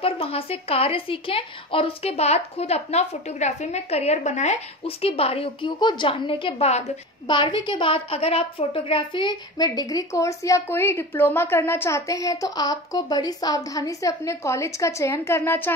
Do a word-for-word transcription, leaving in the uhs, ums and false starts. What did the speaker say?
पर वहां से कार्य सीखें और उसके बाद खुद अपना फोटोग्राफी में करियर बनाएं, उसकी बारीकियों को जानने के बाद। बारहवीं के बाद अगर आप फोटोग्राफी में डिग्री कोर्स या कोई डिप्लोमा करना चाहते हैं तो आपको बड़ी सावधानी से अपने कॉलेज का चयन करना चाहिए।